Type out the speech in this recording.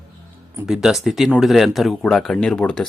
ಬಿದ್ದ ಸ್ಥಿತಿ ನೋಡಿದರೆ ಎಂಥರಿಗೂ ಕೂಡ ಕಣ್ಣೀರು ಬರುತ್ತೆ.